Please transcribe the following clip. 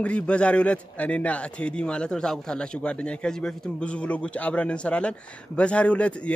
እንግዲህ በዛሬው ዕለት እኔና ቴዲ ማለት ነው፣ ታውቁታላችሁ ጓደኛ፣ ከዚህ በፊትም ብዙ vlog ኦች አብረን እንሰራለን። በዛሬው ዕለት።